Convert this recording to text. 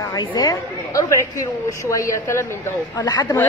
عايزاه. ربع كيلو شوية كلام من ده اهو. لحد ما.